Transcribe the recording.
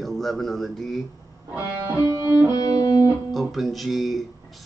11 on the D, open G,